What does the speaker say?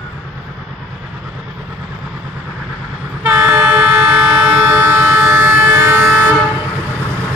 (no speech)